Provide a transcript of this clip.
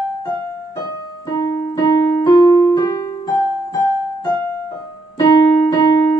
(no speech)